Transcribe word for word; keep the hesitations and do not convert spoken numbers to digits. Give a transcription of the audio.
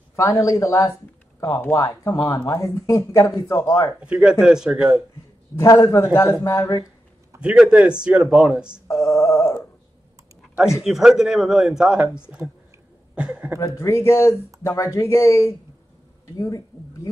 Finally, the last. Oh, why? Come on. Why his name gotta be so hard? If you get this, you're good. Dallas for the Dallas Mavericks. If you get this, you get a bonus. Uh, Actually, you've heard the name a million times. Rodriguez, no, Rodriguez, Beauty,